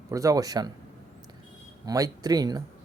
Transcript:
पुढचा क्वेश्चन, मैत्रीण.